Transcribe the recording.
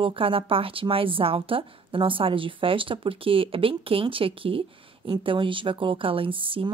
Colocar na parte mais alta da nossa área de festa, porque é bem quente aqui, então a gente vai colocar lá em cima.